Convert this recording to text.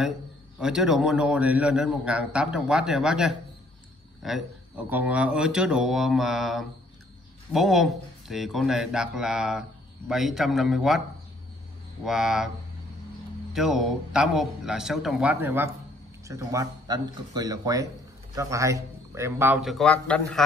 Đấy, ở chế độ mono thì lên đến 1800W nha bác nha. Đấy, còn ở chế độ mà 4 ôm thì con này đạt là 750W và chế độ 8 ôm là 600W nha bác. 600W đánh cực kỳ là khỏe, rất là hay. Em bao cho các bác đánh.